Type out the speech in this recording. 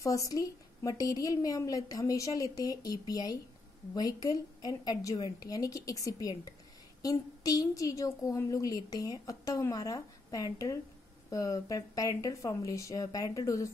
Firstly material में हम हमेशा लेते हैं API, vehicle and adjuvant यानी कि एक्सिपिएंट। इन तीन चीज़ों को हम लोग लेते हैं और तब हमारा parental formulation, parental dosage.